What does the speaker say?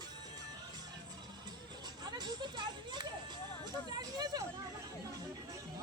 আরে দুটো চার্জ নিয়েছে, দুটো চার্জ নিয়েছো?